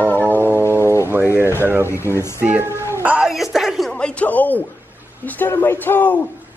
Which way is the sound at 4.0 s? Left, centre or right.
Centre.